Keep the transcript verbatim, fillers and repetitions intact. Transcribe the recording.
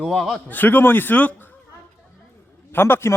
노화가 더 슬그머니 쓱 반 바퀴만.